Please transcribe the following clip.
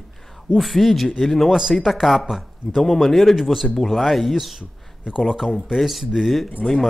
O feed, ele não aceita capa. Então uma maneira de você burlar isso é colocar um PSD, uma imagem.